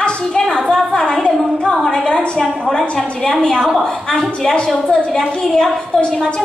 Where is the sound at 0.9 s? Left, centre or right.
Centre.